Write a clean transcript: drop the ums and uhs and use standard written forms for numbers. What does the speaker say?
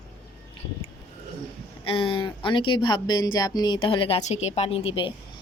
অনেকেই ভাববেন যে আপনি তাহলে গাছে কে পানি দিবে।